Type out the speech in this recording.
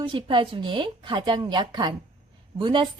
지파 중에 가장 약한 므낫세.